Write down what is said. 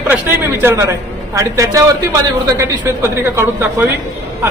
प्रश्नही मी विचारणार आहे आणि त्याच्यावरती माझ्या विरोधकांनी श्वेतपत्रिका काढून दाखवावी.